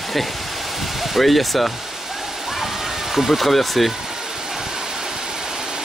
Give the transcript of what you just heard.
Oui, il y a ça qu'on peut traverser.